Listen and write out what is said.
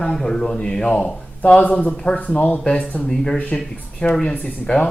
결론이에요. Thousands of personal best leadership experiences니까요.